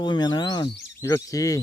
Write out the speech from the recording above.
보면은 이렇게.